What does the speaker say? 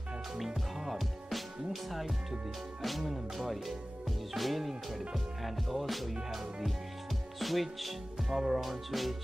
Has been carved inside to the aluminum body, which is really incredible. And also you have the switch, power on switch.